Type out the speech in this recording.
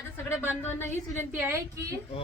सगळ्या बांधवांना हीच विनंती आहे की.